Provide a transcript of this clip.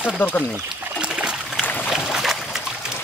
দরকার নেই।